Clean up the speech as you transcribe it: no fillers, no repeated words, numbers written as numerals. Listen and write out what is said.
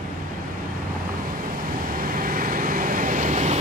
(no speech)